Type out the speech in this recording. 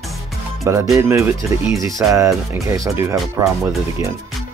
But I did move it to the easy side in case I do have a problem with it again.